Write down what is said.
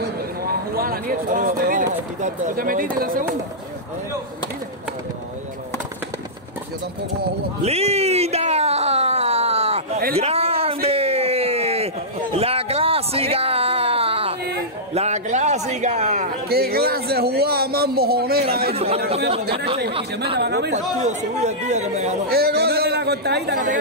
No vas a jugar, Daniel, tú te metiste en la segunda. Yo tampoco voy a jugar. ¡Linda! ¡Grande! ¡La clásica! ¡La clásica! ¡Qué clase de jugada más mojonera esa! Y te mete para la partido subí el día que me ganó. Te mete la cortadita que te